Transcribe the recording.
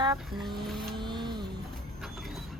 บ นี่